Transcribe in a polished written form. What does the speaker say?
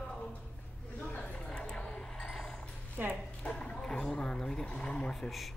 Okay. Okay, hold on. Let me get one more fish.